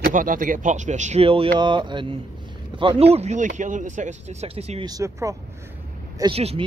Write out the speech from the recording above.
The fact I have to get parts for Australia, and the fact no one really cares about the 60 series Supra. It's just me.